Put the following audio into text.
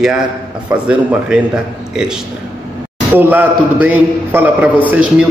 A fazer uma renda extra. Olá, tudo bem? Fala para vocês.